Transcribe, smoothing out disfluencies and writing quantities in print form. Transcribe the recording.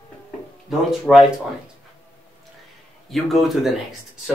Don't write on it. You go to the next. So.